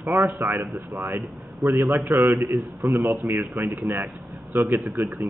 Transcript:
Far side of the slide where the electrode is from the multimeter is going to connect, so it gets a good clean.